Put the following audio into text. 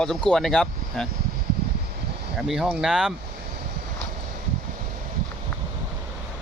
อสมควรนะครับ มีห้องน้ำ